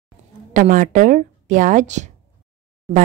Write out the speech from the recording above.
टमाटर, प्याज।